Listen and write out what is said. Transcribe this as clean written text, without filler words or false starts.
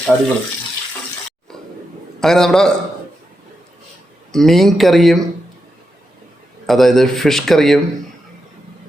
അടിപൊളി. അങ്ങനെ നമ്മുടെ മീൻ കറിയും, അതായത് ഫിഷ് കറിയും.